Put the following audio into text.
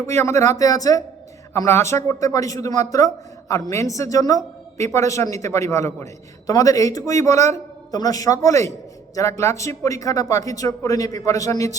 আমাদের হাতে আছে, আমরা আশা করতে পারি শুধুমাত্র, আর মেন্সের জন্য প্রিপারেশান নিতে পারি ভালো করে। তোমাদের এইটুকুই বলার। তোমরা সকলেই যারা ক্লার্কশিপ পরীক্ষাটা পাখি চোখ করে নিয়ে প্রিপারেশান নিচ্ছ।